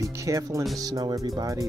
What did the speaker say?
Be careful in the snow, everybody.